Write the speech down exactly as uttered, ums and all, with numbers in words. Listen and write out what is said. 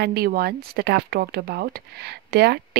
Handy ones that I've talked about, they are.